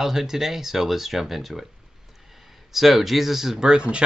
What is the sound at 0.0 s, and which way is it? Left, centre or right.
Speech, centre.